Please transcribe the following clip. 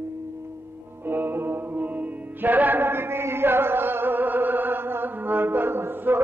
Kerem gibi yananlardan.